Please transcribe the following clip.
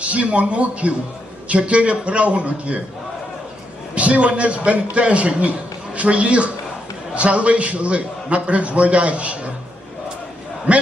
Сім онуків, чотири правнуки. Всі вони збентежені, що їх залишили на призволяще. Ми